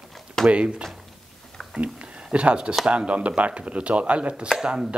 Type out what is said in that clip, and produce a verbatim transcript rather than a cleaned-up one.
Waved. It has the stand on the back of it at all. I let the stand